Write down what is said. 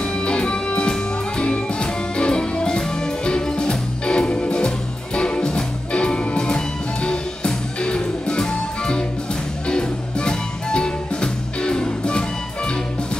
(no speech)